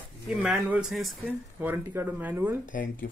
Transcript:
ये मैनुअल्स हैं इसके, वारंटी कार्ड और manual. Thank you.